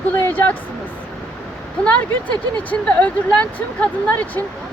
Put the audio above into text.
Uygulayacaksınız. Pınar Gültekin için ve öldürülen tüm kadınlar için.